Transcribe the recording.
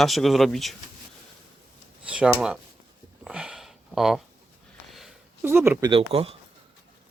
Go zrobić z siana. O. To jest dobre pudełko.